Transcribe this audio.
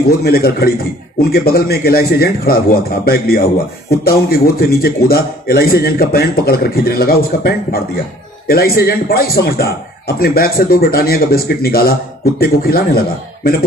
गोद में लेकर खड़ी थी। उनके बगल में एक LIC agent खड़ा हुआ था, बैग लिया हुआ। कुत्ता उनकी गोद से नीचे कूदा, LIC agent का पैंट पकड़कर खींचने लगा, उसका पैंट फाड़ दिया। LIC agent बड़ा ही समझदार, अपने बैग से 2 ब्रिटानिया का बिस्किट निकाला, कुत्ते को खिलाने लगा। मैंने।